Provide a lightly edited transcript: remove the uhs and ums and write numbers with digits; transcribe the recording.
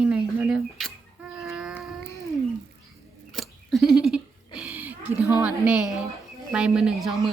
หน่อยเร็วๆ คิดฮอดแม่ ไปมื้อหนึ่งสองมื้อ